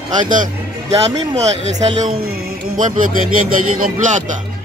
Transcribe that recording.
Ahí está. Ya mismo le sale un buen pretendiente allí con plata.